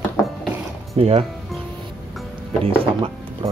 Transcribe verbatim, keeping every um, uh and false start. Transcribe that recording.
Ini ya. Jadi sama.